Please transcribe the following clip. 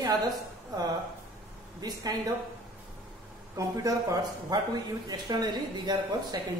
Others, this kind of computer parts what we use externally, these are called secondary.